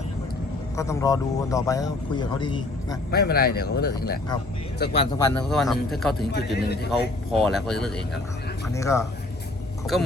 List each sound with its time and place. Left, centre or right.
0.8 s speech: centre
3.1 s speech: left
4.9 s a man's voice: centre
6.3 s a man's voice: left
7.3 s a man's voice: centre